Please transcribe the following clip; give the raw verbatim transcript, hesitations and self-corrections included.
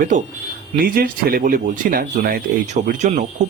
তো? নিজের ছেলে বলে বলছি না, জুনায়েদ এই ছবির জন্য খুব।